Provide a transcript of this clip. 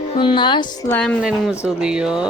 Bunlar slime'larımız oluyor.